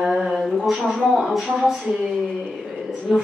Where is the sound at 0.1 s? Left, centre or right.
Centre.